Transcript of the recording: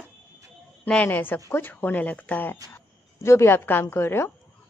नए नए सब कुछ होने लगता है। जो भी आप काम कर रहे हो।